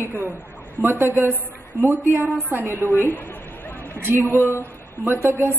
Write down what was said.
Punika mateges mutiara sane luih, jihwa mateges.